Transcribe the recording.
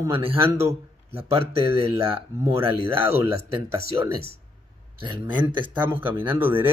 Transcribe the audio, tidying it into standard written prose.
Manejando la parte de la moralidad o las tentaciones? ¿Realmente estamos caminando derecho?